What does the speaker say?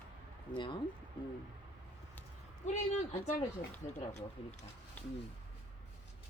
보면 뿌리는 안 자르셔도 되더라고요, 보니까.